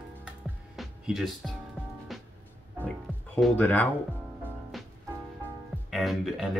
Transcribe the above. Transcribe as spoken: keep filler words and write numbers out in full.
He just like pulled it out and, and